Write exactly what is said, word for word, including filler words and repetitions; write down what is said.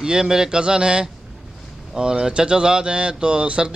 ये मेरे कज़न हैं और चचाजाद हैं, तो सर्दी।